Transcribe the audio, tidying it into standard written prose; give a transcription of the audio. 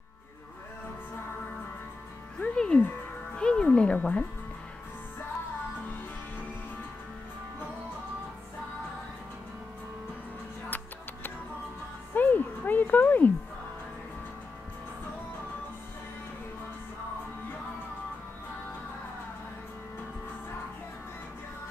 Hi. Hey, you little one. Hey, where are you going?